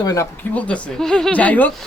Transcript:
আপু কি বলতেছে। যাই হোক।